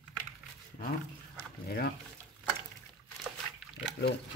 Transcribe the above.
Đó, vậy đó. Ướp luôn.